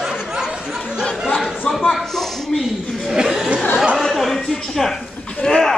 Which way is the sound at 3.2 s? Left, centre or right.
Centre.